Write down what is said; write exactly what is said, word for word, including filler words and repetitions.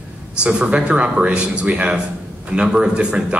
So for vector operations, we have a number of different